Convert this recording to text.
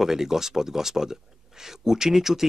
Veli Gospod, Gospod. Učinit ću ti.